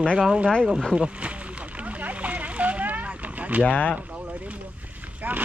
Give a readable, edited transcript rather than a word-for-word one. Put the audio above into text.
Nãy con không thấy con. Dạ.